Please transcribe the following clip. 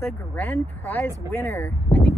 The grand prize winner. I think.